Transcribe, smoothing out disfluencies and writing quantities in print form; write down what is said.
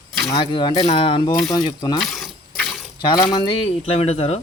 నాకు అంటే నా అనుభవంతో చెప్తున్నా, చాలామంది ఇట్లా పిండుతారు.